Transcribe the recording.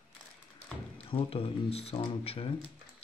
Հոտը ինձ ծանոթ չէ։